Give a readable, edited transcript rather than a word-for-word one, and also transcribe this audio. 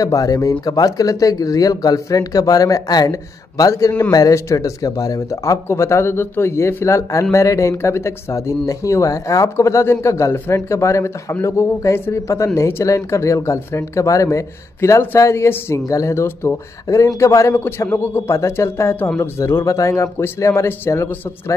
बारे में। इनका बात कर लेते हैं रियल गर्लफ्रेंड के बारे में एंड बात करेंगे मैरिज स्टेटस के बारे में। तो आपको बता दो दोस्तों, ये फिलहाल अनमैरिड है, इनका अभी तक शादी नहीं हुआ है। आपको बता दें इनका गर्लफ्रेंड के बारे में, तो हम लोगों को कहीं से भी पता नहीं चला इनका रियल गर्लफ्रेंड के बारे में। फिलहाल शायद ये सिंगल है दोस्तों। अगर इनके बारे में कुछ हम लोगों को पता चलता है तो हम लोग ज़रूर बताएंगे आपको, इसलिए हमारे इस चैनल को सब्सक्राइब।